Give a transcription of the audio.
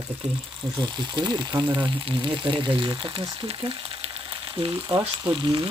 Такий жовтий колір, камера не передає так наскільки. І аж по дні.